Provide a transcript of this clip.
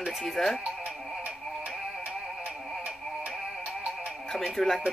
The teaser. Coming through like the